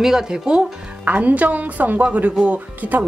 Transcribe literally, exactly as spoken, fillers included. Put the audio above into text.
가 되고 안정성과 그리고 기타.